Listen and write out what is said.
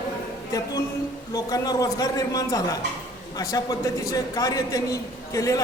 त्यातून लोकांना रोजगार निर्माण झाला. अशा पद्धतीचे कार्य त्यांनी केलेलं.